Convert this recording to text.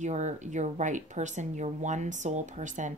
your right person, your one soul person.